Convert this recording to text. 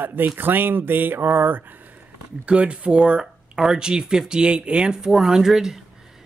They claim they are good for RG58 and 400.